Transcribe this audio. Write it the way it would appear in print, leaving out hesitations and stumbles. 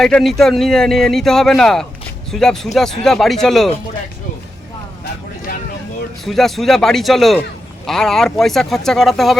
এটা নিতে হবে না, সুজা সুজা সুজা বাড়ি চলো, সুজা সুজা বাড়ি চলো। আর পয়সা খরচা করাতে হবে।